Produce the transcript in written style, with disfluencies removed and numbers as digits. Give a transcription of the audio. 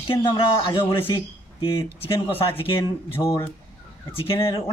Chicken তো আমরা আগেও বলেছি যে চিকেন কষা, চিকেন ঝোল, চিকেনের।